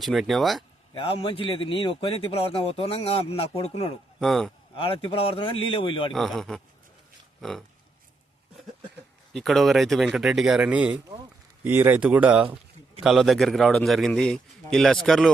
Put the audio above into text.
పెట్టినావా? మంచి లేదు, నేను ఒక్కనే తిప్పల పడుతున్నా పోతున్నా, నా కొడుకున్నాడు. ఆడ తిప్పల పడుతున్నా, నీళ్ళే పోయి వాడికి. ఇక్కడ ఒక రైతు వెంకటరెడ్డి గారని, ఈ రైతు కూడా కాలువ దగ్గరికి రావడం జరిగింది. ఈ లస్కర్లు.